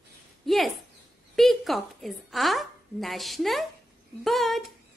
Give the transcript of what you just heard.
Yes, peacock is our national bird.